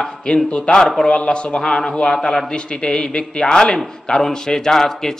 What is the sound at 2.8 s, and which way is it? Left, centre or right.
A man's voice, left.